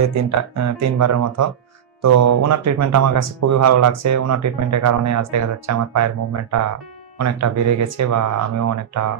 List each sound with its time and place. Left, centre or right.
0.1 s speech: right